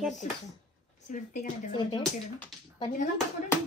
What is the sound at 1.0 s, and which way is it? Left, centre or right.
Speech, left.